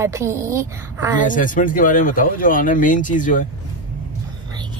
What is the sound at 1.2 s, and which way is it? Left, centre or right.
Speech, left.